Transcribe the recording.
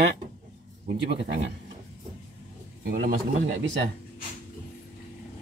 Kunci pakai tangan. Kalau lemas-lemas nggak bisa.